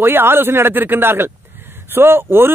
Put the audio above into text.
போய் ஆலோசனை நடத்தியிருக்கின்றார்கள். சோ ஒரு